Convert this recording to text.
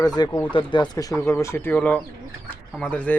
যে কবুতর দিয়ে আজকে শুরু করবো সেটি হলো আমাদের যে।